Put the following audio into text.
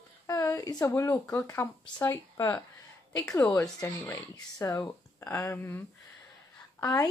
It's our local campsite, but they closed anyway. So I